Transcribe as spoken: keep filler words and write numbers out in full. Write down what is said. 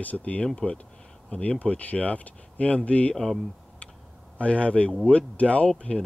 At the input, on the input shaft, and the um, I have a wood dowel pin.